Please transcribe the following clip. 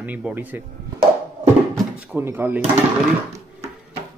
Body से। इसको निकाल लेंगे एक बारी।